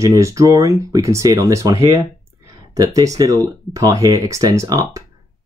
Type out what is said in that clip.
Engineer's drawing, we can see it on this one here, that this little part here extends up.